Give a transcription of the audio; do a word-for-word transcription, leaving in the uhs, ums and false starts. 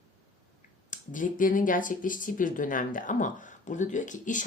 Dileklerinin gerçekleştiği bir dönemde ama burada diyor ki iş.